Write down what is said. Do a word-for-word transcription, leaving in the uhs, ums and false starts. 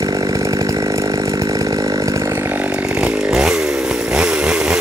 (no speech)